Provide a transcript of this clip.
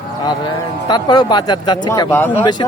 আর তারপরেও বাজার যাচ্ছে কেমন? কম বেশি?